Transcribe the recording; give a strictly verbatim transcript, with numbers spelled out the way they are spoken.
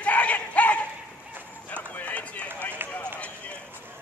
Tag it! Tag it! Attaboy, that's it. Nice job. That's it.